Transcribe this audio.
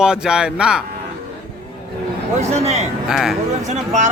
যায় না। হ্যাঁ।